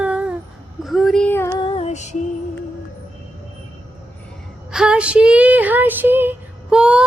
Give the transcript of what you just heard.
ঘুরে আসি। হাসি হাসি।